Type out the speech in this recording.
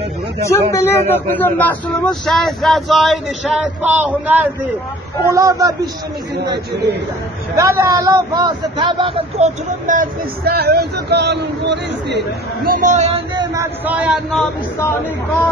چون بیلیردیک بیزیم مسئولوموز شهید رجایی‌دیر، شهید باهنردیر. اونلار دا بیز کیمی زندگی ائدیرلر. ولی الان فارسی طبق اوتوروب مجلسده، اؤزو قانون‌گریزدیر. نماینده مجلس آقای عنابستانی،